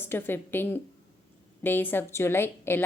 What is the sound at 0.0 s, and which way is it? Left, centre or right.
Speech, left.